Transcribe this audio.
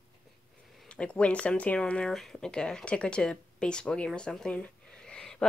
Like win something on there, like a ticket to a baseball game or something. But